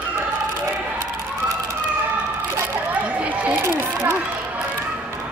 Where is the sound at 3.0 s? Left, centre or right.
Right.